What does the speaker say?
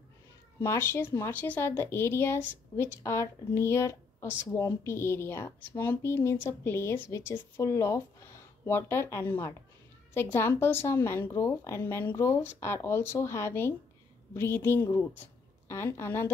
Marshes. Marshes are the areas which are near a swampy area. Swampy means a place which is full of water and mud. So examples are mangrove, and mangroves are also having breathing roots. And another